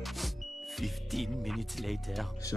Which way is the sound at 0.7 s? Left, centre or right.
Centre.